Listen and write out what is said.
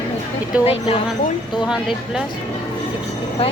Ito, 200, 200 plus. 65.